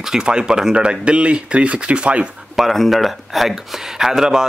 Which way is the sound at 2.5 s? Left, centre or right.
Centre.